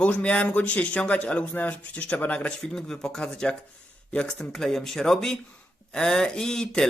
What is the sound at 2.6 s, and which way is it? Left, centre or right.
A man's voice, centre.